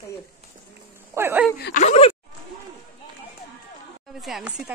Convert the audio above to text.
ओइ ओइ, हाम्रो अब चाहिँ हामी सीता।